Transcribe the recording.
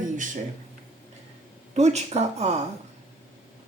Точка А.